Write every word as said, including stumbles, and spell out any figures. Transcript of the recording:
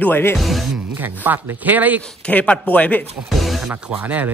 ด้วยพี่ อื้อหือแข็งปัดเลยเคอะไรอีก เคปัดป่วยพี่ โอ้โหถนัดขวาแน่เลย